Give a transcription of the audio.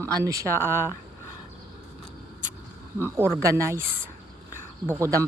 Ano siya, organize. Bukod ang